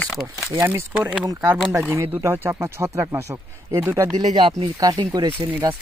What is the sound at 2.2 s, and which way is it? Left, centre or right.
Speech, right.